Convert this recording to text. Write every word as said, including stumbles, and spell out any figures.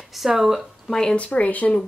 So my inspiration